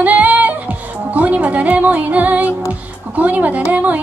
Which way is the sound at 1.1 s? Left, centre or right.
Right.